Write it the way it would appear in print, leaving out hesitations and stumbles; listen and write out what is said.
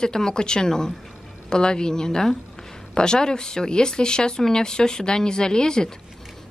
Этому кочану, половине, да, пожарю все. Если сейчас у меня все сюда не залезет,